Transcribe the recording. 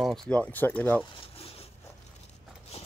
So y'all can check it out.